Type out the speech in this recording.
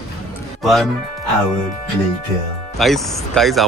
One hour later. Guys.